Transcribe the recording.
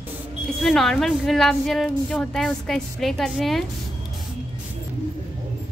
इसमें नॉर्मल गुलाब जल जो होता है उसका स्प्रे कर रहे हैं।